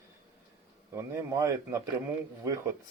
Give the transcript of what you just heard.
Вони мають напряму выход.